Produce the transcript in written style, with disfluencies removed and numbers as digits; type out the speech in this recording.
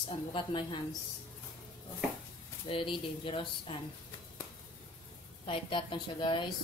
And look at my hands. Oh, very dangerous, and like that lang siya, guys.